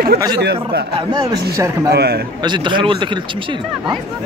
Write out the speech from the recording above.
أعمال باش نشارك معاك. اجي تدخل ولدك للتمثيل.